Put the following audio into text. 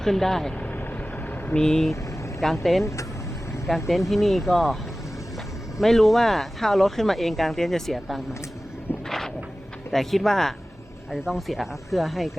ขึ้นได้ มีกางเต็นท์ กางเต็นท์ที่นี่ก็ ไม่รู้ว่าถ้าเอารถขึ้นมาเองกางเต็นท์จะเสียตังค์ไหม แต่คิดว่าอาจจะต้องเสียเพื่อให้